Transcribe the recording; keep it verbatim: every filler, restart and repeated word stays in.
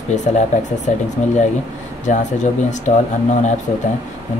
Special app access settings मिल जाएगी, जहाँ से जो भी install unknown apps होते हैं।